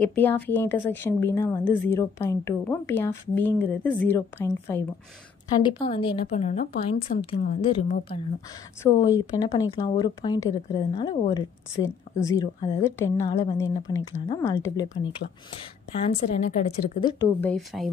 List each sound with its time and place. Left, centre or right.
0.0 s speech: centre
5.6 s a woman's voice: centre
16.3 s a woman's voice: left
17.0 s speech: centre